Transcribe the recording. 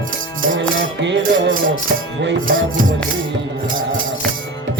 গোলকের বৈভব লীলা।